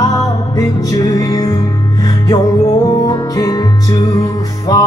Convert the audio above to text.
I'll picture you. You're walking too far.